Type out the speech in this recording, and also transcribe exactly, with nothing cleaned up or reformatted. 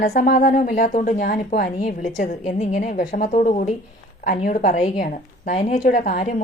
മനസമാധാനവുമില്ലാത്തതുകൊണ്ട് ഞാനിപ്പോൾ അനിയെ വിളിച്ചത് എന്നിങ്ങനെ വിഷമത്തോടു കൂടി അനിയോട് പറയുകയാണ്. നയനേച്ചിയുടെ കാര്യം.